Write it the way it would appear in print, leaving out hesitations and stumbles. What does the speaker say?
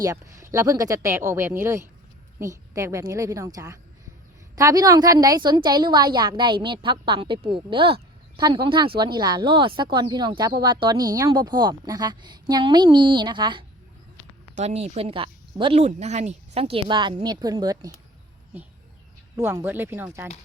ยบ แล้วเพิ่นก็จะแตกออกแบบนี้เลย นี่แตกแบบนี้เลยพี่น้องจ๋า ถ้าพี่น้องท่านใดสนใจหรือว่าอยากได้เม็ดผักปังไปปลูกเด้อพันธุ์ของทางสวนอีหลารอสะก่อนพี่น้องจ๋าเพราะว่าตอนนี้ยังบ่พร้อมนะคะ ยังไม่มีนะคะ ตอนนี้เพิ่นกะเบิดรุ่นนะคะ นี่ สังเกตว่าอันเม็ดเพิ่นเบิดนี่ นี่ ร่วงเบิดเลยพี่น้องจ๋า